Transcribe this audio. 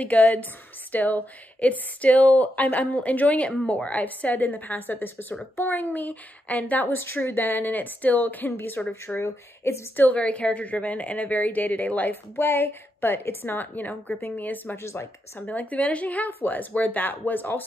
Good still. It's still, I'm enjoying it more. I've said in the past that this was sort of boring me, and that was true then, and it still can be sort of true. It's still very character driven in a very day-to-day life way, but it's not, you know, gripping me as much as like something like The Vanishing Half was, where that was also